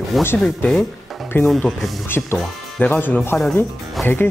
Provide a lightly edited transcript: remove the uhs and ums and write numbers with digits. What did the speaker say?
50일 때의 빈 온도 160도와 내가 주는 화력이 100일